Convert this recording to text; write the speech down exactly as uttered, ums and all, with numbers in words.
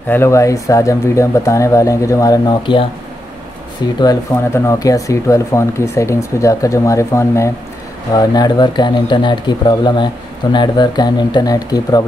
Hello guys, आज हम video में बताने वाले हैं कि जो हमारा नोकिया C twelve phone है, तो नोकिया C twelve phone की सेटिंग्स पे जाकर जो हमारे फ़ोन में network and internet की प्रॉब्लम है, तो network and internet की प्रॉब्लम।